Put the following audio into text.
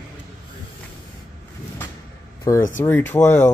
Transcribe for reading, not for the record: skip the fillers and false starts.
For a 312.